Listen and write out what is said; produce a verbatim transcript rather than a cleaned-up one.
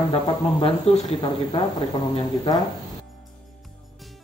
Dapat membantu sekitar kita, perekonomian kita.